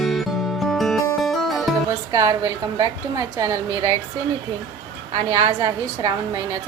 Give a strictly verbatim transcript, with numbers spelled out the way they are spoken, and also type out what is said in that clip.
Hello, नमस्कार, welcome back to my channel me rights anything. आणि आज आहे श्रावण महिन्याचा.